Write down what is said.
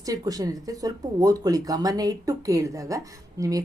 Question ಇರುತ್ತೆ, ಸ್ವಲ್ಪ ಓದ್ಕೊಳ್ಳಿ, ಗಮನ ಇಟ್ಟು ಕೇಳಿದಾಗ ನಿಮಗೆ.